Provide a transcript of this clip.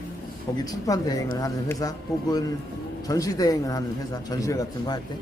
거기 출판 대행을 하는 회사 혹은 전시 대행을 하는 회사, 전시회 같은 거 할 때.